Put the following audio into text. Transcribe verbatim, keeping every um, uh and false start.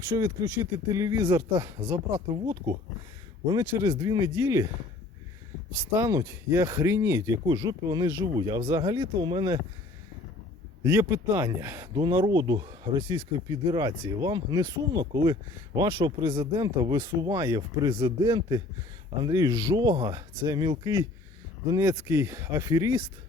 Якщо відключити телевізор та забрати водку, вони через дві неділі встануть і охреніють, в якій жопі вони живуть. А взагалі-то у мене є питання до народу Російської Федерації. Вам не сумно, коли вашого президента висуває в президенти Андрій Жога, це мілкий донецький аферіст?